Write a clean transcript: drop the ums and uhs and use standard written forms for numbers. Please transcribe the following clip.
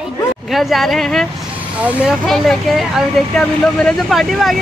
घर जा रहे हैं और मेरा फोन लेके अभी देखते हैं अभी लोग मेरे से पार्टी मांगे।